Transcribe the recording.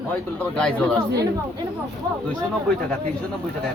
ভয় করলে তোমার গায়ে জ্বর আসবে। 290 টাকা, 390 টাকা।